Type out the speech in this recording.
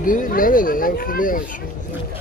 Намедонам, хеле.